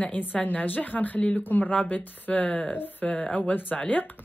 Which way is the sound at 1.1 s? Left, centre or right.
Left.